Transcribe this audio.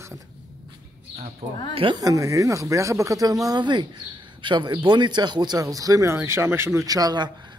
פה. כן, הנה, אנחנו ביחד בכותל המערבי. עכשיו, בואו נצא החוצה, אנחנו זוכרים, שם יש לנו את שער.